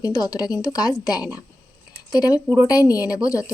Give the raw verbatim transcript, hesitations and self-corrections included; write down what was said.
কিন্তু অতটা কিন্তু কাজ দেয় না। তো এটা আমি পুরোটাই নিয়ে নেব যত।